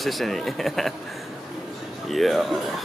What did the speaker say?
谢谢你。Yeah.